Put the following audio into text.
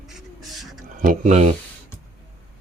61